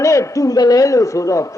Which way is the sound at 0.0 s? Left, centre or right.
Left.